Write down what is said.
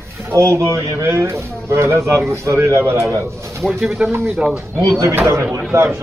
Olduğu gibi böyle zarguşlarıyla beraber. Multivitamin miydi abi? Multivitamin.